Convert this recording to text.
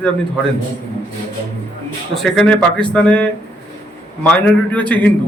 আপনি ধরেন, তো সেখানে পাকিস্তানে মাইনরিটি হচ্ছে হিন্দু।